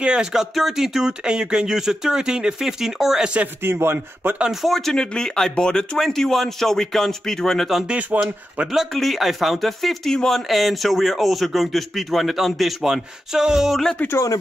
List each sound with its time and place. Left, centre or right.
0.0 s speech: centre
3.6 s speech: right
4.5 s speech: centre
7.8 s speech: centre
8.9 s a man's voice: centre